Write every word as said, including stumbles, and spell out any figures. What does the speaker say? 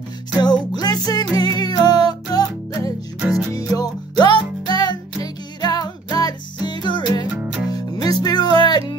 Snow glistening on the ledge, whiskey on the bed, take it out, light a cigarette. Miss me waiting.